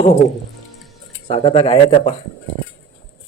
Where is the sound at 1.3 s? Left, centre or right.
Centre.